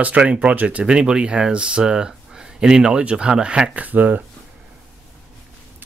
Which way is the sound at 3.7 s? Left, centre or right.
Right.